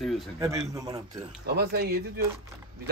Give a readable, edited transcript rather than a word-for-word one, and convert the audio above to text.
Seviyorsun ya. Hep numara yaptı. Ama sen 7 diyorsun.